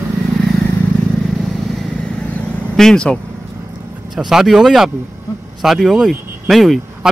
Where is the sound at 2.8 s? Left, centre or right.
Centre.